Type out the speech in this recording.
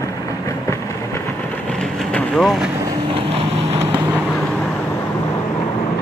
There we go.